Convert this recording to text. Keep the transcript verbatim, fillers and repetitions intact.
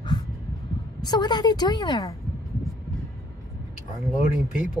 So what are they doing there? Unloading people.